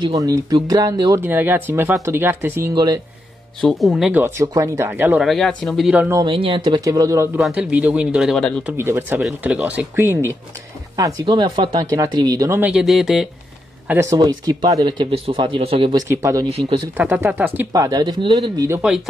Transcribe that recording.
Con il più grande ordine, ragazzi, mai fatto di carte singole su un negozio qua in Italia. Allora ragazzi, non vi dirò il nome e niente perché ve lo dirò durante il video, quindi dovrete guardare tutto il video per sapere tutte le cose. Quindi, anzi, come ho fatto anche in altri video, non mi chiedete, adesso voi skippate perché vi stufate, io lo so che voi skippate ogni 5 secondi, skippate, avete finito di vedere il video, poi.